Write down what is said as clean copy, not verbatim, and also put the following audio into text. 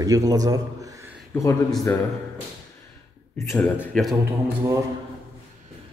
Yığılacaq. Yuxarıda bizdə 3 ədəd yataq otağımız var.